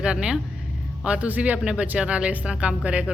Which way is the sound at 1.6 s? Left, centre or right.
Right.